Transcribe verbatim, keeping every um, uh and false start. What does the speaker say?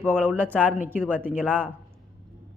போகலை, உள்ள சாறு நிற்கிது பார்த்தீங்களா?